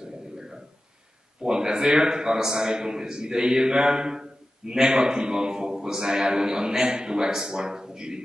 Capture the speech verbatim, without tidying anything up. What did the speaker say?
Mértékekben. Pont ezért arra számítunk, hogy az idei évben negatívan fog hozzájárulni a nettó export gé dé.